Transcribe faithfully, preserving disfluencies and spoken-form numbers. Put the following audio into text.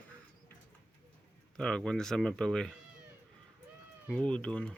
Так, вони саме пили воду. Ну.